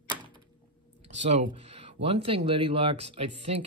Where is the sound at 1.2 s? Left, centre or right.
Right.